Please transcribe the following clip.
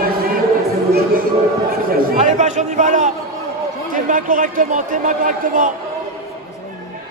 Allez, Bach, on y va là. Tes mains correctement, tes mains correctement.